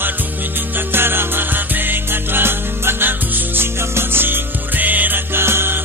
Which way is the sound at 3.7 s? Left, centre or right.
Right.